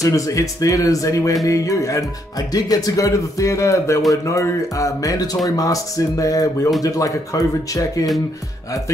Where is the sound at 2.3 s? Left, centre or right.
Left.